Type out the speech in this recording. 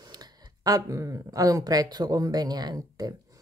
ad un prezzo conveniente.